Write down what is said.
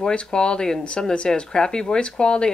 Voice quality and some that say it has crappy voice quality.